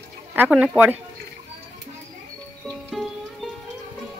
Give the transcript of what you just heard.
এখন না, পরে।